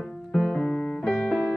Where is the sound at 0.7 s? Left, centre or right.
Left.